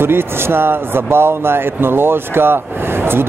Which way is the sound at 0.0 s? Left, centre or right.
Right.